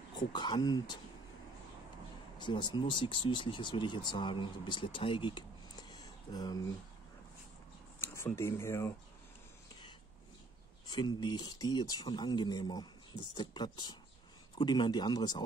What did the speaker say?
Krokant. So was nussig-süßliches, würde ich jetzt sagen. So ein bisschen teigig. Von dem her finde ich die jetzt schon angenehmer. Das Deckblatt, gut, ich meine, die andere ist auch.